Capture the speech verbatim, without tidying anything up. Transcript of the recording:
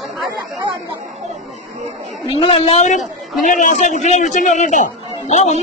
നിങ്ങളെല്ലാവരും നിങ്ങളുടെ ക്ലാസ്സിലെ കുട്ടികളെ വിളിച്ചോണ്ട് വരണം കേട്ടോ. ആ.